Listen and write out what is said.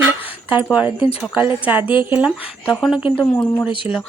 তার পরের দিন সকালে চা দিয়ে খেলাম, তখনও কিন্তু মুড়মুড়ে ছিল।